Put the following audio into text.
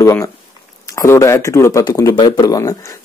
அதோட ஆட்டிடியூடை பார்த்து கொஞ்சம் பயப்படுவாங்க.